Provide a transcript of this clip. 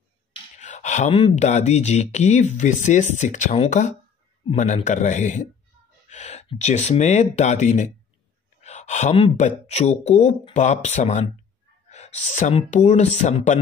हम दादी जी की विशेष शिक्षाओं का मनन कर रहे हैं, जिसमें दादी ने हम बच्चों को बाप समान संपूर्ण संपन्न।